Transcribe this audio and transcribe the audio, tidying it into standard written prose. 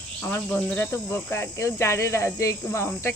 আমার বন্ধুরা তো বোকা, কেউ জানে না যে এই আমটা।